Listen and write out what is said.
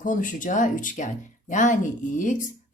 Konuşacağı üçgen. Yani x.